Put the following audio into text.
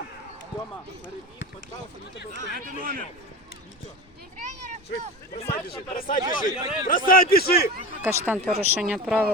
Тьома, перебіг, почався, він тебе Бросай, біжи, бросай, біжи, бросай, біжи! Каштан, порушення правил.